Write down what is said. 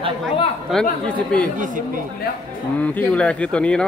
อันนั้น20 ปี 20 ปี ที่ดูแลคือตัวนี้เนาะ